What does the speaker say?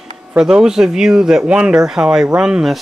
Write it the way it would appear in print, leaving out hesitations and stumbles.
For those of you that wonder how I run this